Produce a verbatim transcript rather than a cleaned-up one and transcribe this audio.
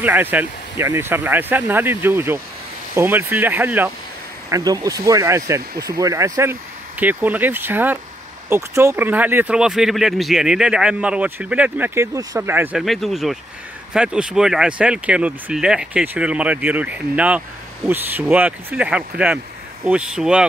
العسل، يعني شهر العسل نهار اللي نتزوجوا. وهما الفلاحة لا، عندهم أسبوع العسل. أسبوع العسل كيكون غير في شهر أكتوبر، نهار اللي تروى فيه البلاد مزيان. الا العام ما رواتش البلاد ما كيدوز شهر العسل، ما يدوزوش. فهاد أسبوع العسل كينوض الفلاح كيشري المرأة ديالو الحنة والسواك، الفلاحة القدام والسواك.